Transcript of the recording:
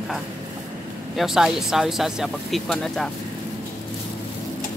ค่ะ เดี๋ยวสาวอีสานสิเอาบักพริกก่อนนะจ๊ะ